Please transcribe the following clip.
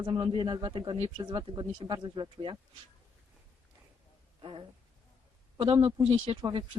Ląduję na 2 tygodnie i przez 2 tygodnie się bardzo źle czuję. Podobno później się człowiek